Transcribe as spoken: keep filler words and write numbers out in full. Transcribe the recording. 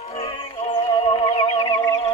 Sing on.